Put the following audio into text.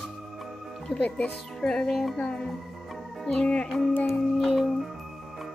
You put this rubber band on here, and then you